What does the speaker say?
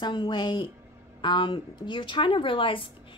Some way, you're trying to realize.